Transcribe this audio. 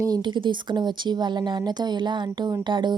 ఇంటికి తీసుకుని వచ్చి వాళ్ళ నాన్నతో ఇలా అంటూ ఉంటాడు.